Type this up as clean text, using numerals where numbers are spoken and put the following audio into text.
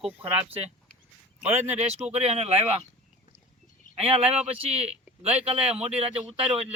ખૂબ ખરાબ છે. બળદને રેસ્ક્યુ કરી અને લાવ્યા. અહીંયા લાવ્યા પછી ગઈકાલે મોડી રાતે ઉતાર્યો એટલે.